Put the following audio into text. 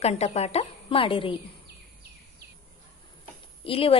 ಕಂಠಪಾಠ ಮಾಡಿರಿ. ಇಲ್ಲಿ.